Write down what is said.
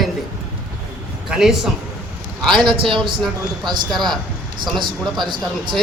కనీసం ఆయన చేయవలసినటువంటి పరిష్కార సమస్య కూడా పరిష్కారం.